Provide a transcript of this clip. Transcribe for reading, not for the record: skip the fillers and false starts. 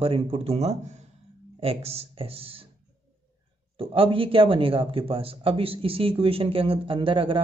पर इनपुट दूंगा XS। तो अब ये क्या बनेगा आपके पास, अब इसी इक्वेशन के अंदर अगर।